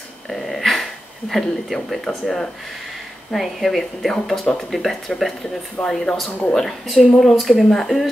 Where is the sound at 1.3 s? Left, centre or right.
Centre.